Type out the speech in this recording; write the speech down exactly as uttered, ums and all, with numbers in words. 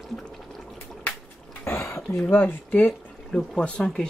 Je vais ajouter le poisson que